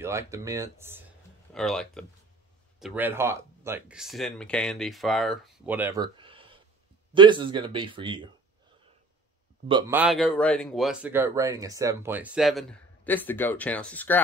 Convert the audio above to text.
You like the mints or like the red hot, like cinnamon candy, fire, whatever, this is going to be for you. But my GOAT rating, what's the GOAT rating, is 7.7. This is the GOAT channel. Subscribe.